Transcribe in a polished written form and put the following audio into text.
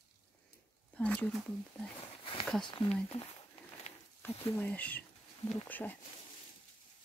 50 рубл будай. Костюмайда. Қати ваяш брукшай.